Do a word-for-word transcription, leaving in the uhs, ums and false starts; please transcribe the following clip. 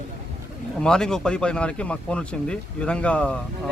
Morning పది పదిన్నరకి మాకు phone వచ్చింది. ఈ విధంగా.